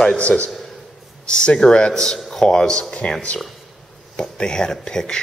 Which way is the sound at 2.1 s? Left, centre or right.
Centre.